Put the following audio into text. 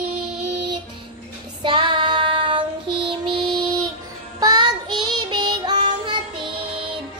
Isang himig, pag-ibig ang hatid.